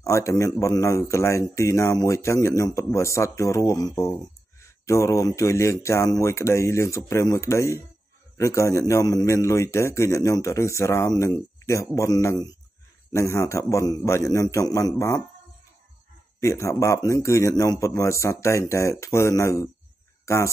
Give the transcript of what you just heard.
ឲ្យតែមានបុណ្យនៅកន្លែងទីណាមួយចឹង ញាតិញោមពុទ្ធបរិស័ទចូលរួមពោ ចូលរួមជួយលាងចានមួយក្តី លាងសុព្រាមួយក្តី ឬក៏ញាតិញោមមិនមានលុយទេ គឺញាតិញោមទៅរើសសារោមនឹងផ្ទះបុណ្យនឹងហៅថាបុណ្យ។ បើញាតិញោមចង់បានបាប ពាក្យថាបាបហ្នឹង គឺញាតិញោមពុទ្ធបរិស័ទតែងតែធ្វើនៅការ